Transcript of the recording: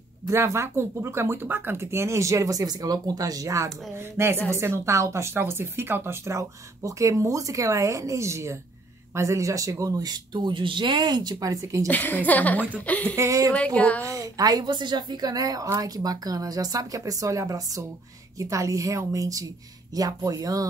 Gravar com o público é muito bacana, porque tem energia ali, você fica logo contagiado, né? Se você não tá alto astral, você fica alto astral, porque música, ela é energia. Mas ele já chegou no estúdio, gente, parecia que a gente já se conhecia há muito tempo. Que legal. Aí você já fica, né? Ai, que bacana. Já sabe que a pessoa lhe abraçou, que tá ali realmente lhe apoiando.